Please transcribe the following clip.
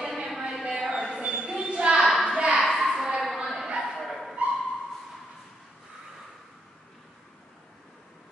Him right there, or just say, good job, yes, it's what I wanted. Right.